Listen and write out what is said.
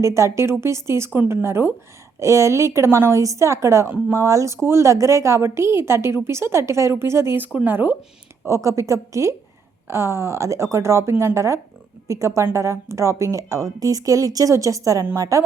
30 rupees తీసుకుంటున్నారు. వెళ్ళి ఇక్కడ మనం ఇస్తే అక్కడ మా వాళ్ళు స్కూల్ దగ్గరే కాబట్టి 30 రూపీసో 35 రూపీసో తీసుకున్నారు ఒక పికప్కి. అదే ఒక డ్రాపింగ్ అంటారా, పికప్ అంటారా, డ్రాపింగ్ తీసుకెళ్ళి ఇచ్చేసి వచ్చేస్తారనమాట.